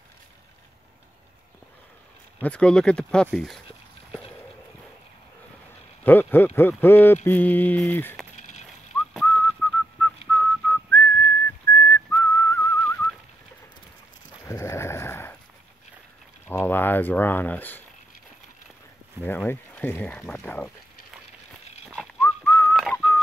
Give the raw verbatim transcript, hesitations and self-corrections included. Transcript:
Let's go look at the puppies. Pup, pup, pup, puppies. All eyes are on us. Bentley? Yeah, my dog.